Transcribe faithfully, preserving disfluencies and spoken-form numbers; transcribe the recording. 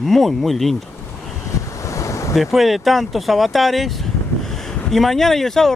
Muy, muy lindo. Después de tantos avatares. Y mañana y el sábado.